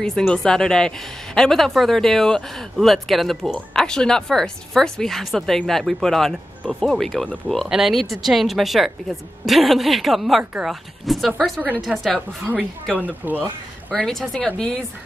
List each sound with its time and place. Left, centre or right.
0.3 s speech: centre
13.0 s speech: right
14.0 s speech: centre